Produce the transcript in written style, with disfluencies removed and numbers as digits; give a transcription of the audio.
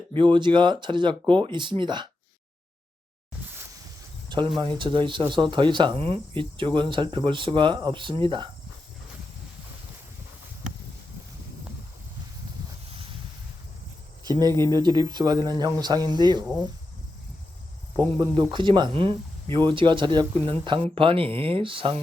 묘지가 자리잡고 있습니다. 철망이 쳐져 있어서 더 이상 위쪽은 살펴볼 수가 없습니다. 김해기 묘지로 입수가 되는 형상인데요. 봉분도 크지만 묘지가 자리잡고 있는 당판이